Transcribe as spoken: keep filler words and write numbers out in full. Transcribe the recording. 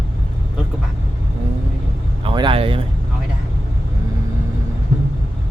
รถกระบะ อืมเอาให้ได้เลยใช่ไหม เอาให้ได้ อืม